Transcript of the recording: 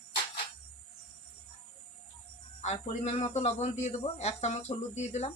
আর পরিমাণ মতো লবণ দিয়ে দেবো। 1 চামচ হলুদ দিয়ে দিলাম।